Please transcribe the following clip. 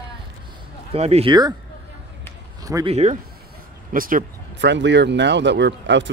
Can I be here? Can we be here? Mr. Friendlier now that we're out of